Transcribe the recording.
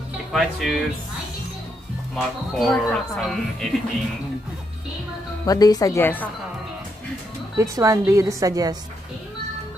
If I choose Mac for some editing, What do you suggest? Which one do you suggest?